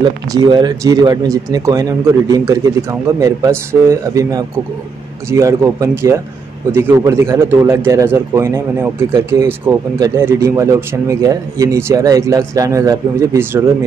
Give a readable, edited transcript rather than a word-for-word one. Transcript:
मतलब जी रिवार्ड में जितने कॉइन है उनको रिडीम करके दिखाऊंगा। मेरे पास अभी मैं आपको जी रिवार्ड को ओपन किया, वो देखिए ऊपर दिखा रहा है 2,11,000 कॉइन है। मैंने ओके करके इसको ओपन कर लिया, रिडीम वाले ऑप्शन में गया, ये नीचे आ रहा है 1,93,000 पे मुझे $20 मिले।